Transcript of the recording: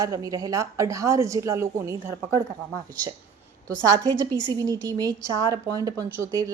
રમી રહેલા 18 જેટલા લોકોની ધરપકડ કરવામાં આવી છે. તો સાથે જ પીસીબીની ટીમે 4.75.